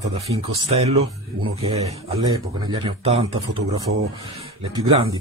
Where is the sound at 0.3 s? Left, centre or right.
Right.